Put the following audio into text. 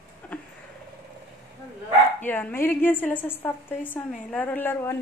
Yan, mahilig yan sila sa stuffed toys, mami. Laro-laruan.